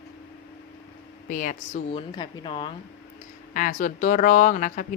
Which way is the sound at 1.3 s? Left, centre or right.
Left.